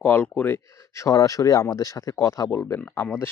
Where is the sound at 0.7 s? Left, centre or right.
Left.